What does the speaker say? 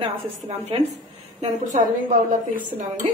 ఆశిస్తున్నాను ఫ్రెండ్స్. నేను ఇప్పుడు సర్వింగ్ బౌల్లో తీస్తున్నానండి.